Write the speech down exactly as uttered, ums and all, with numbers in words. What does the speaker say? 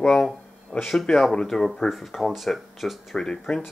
Well, I should be able to do a proof of concept just three D printing.